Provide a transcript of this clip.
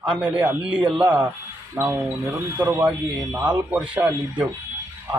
ಆಮೇಲೆ ಅಲ್ಲಿ ಎಲ್ಲ ನಾವು ನಿರಂತರವಾಗಿ 4 ವರ್ಷ ಅಲ್ಲಿದ್ದೆವು. ಆ.